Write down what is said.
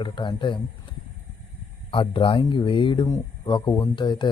అంటే ఆ డ్రాయింగ్ వేయడం ఒక వంతు అయితే.